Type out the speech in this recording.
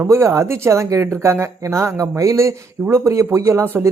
ரொம்பவே அதிர்ச்சியாக தான் கேட்டுட்டு இருக்காங்க. ஏன்னா அங்கே மயில் இவ்வளோ பெரிய பொய்யெல்லாம் சொல்லி.